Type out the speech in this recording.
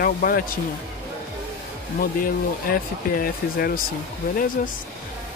Baratinho. Modelo FPF05, beleza?